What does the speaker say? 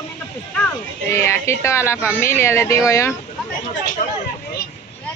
Sí, aquí toda la familia, les digo yo.